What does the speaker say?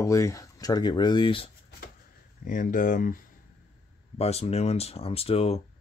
Probably try to get rid of these and buy some new ones. I'm still